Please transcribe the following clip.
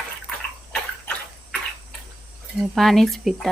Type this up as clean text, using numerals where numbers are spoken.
पाणीच पिता.